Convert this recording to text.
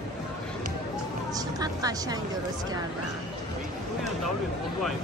چقدر قشنگ درست کردن.